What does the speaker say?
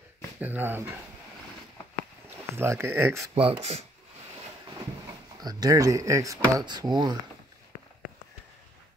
And it's like an Xbox, a dirty Xbox One.